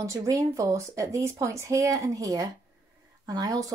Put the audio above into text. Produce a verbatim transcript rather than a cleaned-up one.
Want to reinforce at these points here and here, and I also